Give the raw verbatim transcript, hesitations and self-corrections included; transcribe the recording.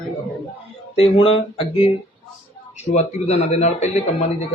تے ہن اگے شروعاتی رجحاناں دے نال پہلے کماں دی جیکر۔